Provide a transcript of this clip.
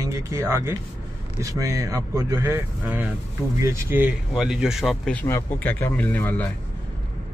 कि आगे इसमें आपको जो है 2 BHK वाली जो शॉप है, इसमें आपको क्या क्या मिलने वाला है।